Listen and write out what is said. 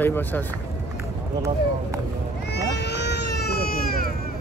Basas.